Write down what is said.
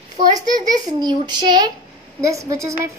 First is this nude shade, this which is my